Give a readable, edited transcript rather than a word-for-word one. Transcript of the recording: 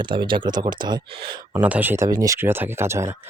তাবিজ জাগ্রত করতে হয়, অন্যথায় সেই তাবিজ নিষ্ক্রিয় থাকে, কাজ হয় না।